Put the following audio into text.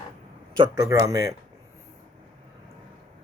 চট্টগ্রামে।